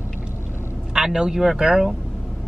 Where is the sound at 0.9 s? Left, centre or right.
Centre.